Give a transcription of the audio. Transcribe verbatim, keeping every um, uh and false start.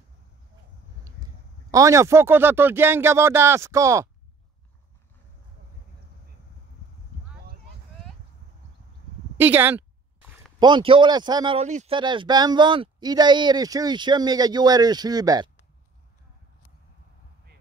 Anya, fokozatos gyenge vadászka! Igen. Pont jó lesz, mert a liszteres benn van, ide ér, és ő is jön még egy jó erős hűbert.